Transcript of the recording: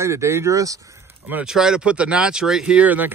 Kind of dangerous. I'm gonna try to put the notch right here and then